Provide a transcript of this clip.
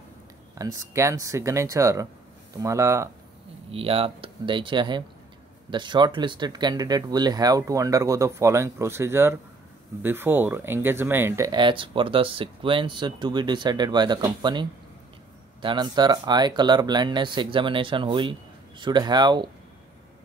आणि scan signature तुम्हाला यात द्यायचे आहे. The short listed candidate will have to undergo the following procedure before engagement as per the sequence to be decided by the company. त्यानंतर I colour blindness examination होईल. Should have.